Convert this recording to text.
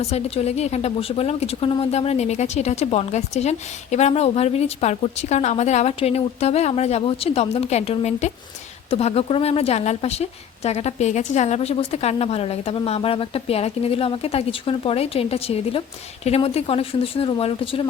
সাইডে চলে গিয়ে এখানটা বসে পড়লাম। কিছুক্ষণের মধ্যে আমরা নেমে গেছি। এটা হচ্ছে বনগাঁ স্টেশন। এবার আমরা ওভারব্রিজ পার করছি, কারণ আমাদের আবার ট্রেনে উঠতে হবে। আমরা যাবো হচ্ছে দমদম ক্যান্টনমেন্টে। তো ভাগ্যক্রমে আমরা জানলার পাশে জায়গাটা পেয়ে গেছি। জানলার পাশে বসতে কার না ভালো লাগে। তারপর মা আবার একটা পেয়ারা কিনে দিল আমাকে। তার কিছুক্ষণ পরেই ট্রেনটা ছেড়ে দিল। ট্রেনের মধ্যে অনেক সুন্দর সুন্দর রুমাল উঠেছিল।